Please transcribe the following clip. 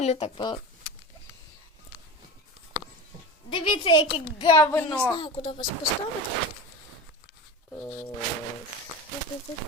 Так. Дивіться, яке говно. Я не знаю, куди вас поставити.